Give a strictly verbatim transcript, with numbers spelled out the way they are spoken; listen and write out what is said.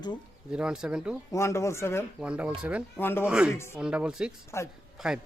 Two Zero one seven two one double seven one double seven one double six one double six five. Five.